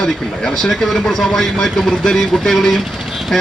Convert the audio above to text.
സാധിക്കില്ല. ഇലക്ഷനൊക്കെ വരുമ്പോൾ സ്വാഭാവികമായിട്ടും വൃദ്ധരെയും കുട്ടികളെയും.